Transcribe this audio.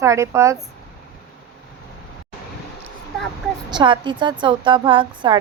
5.5, छातीचा चौथा भाग.